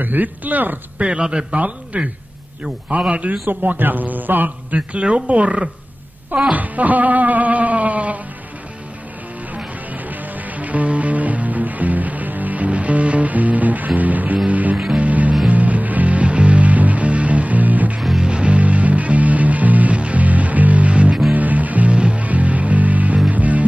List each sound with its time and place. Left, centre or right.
0.0 s a man's voice: right
0.9 s speech: right
1.5 s music: right
3.1 s music: right
3.4 s a man's voice: right
4.7 s music: right
10.0 s music: right
14.5 s a man's voice: right
15.0 s music: right
18.2 s music: right
21.3 s music: right
21.9 s music: right